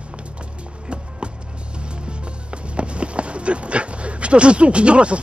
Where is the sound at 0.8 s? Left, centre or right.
Right.